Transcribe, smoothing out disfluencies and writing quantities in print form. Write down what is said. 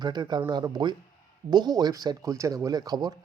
ভ্যাটের কারণে আরও বহু ওয়েবসাইট খুলছে না বলে খবর।